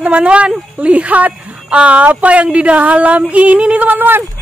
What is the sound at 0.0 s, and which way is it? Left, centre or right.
A woman's voice, centre.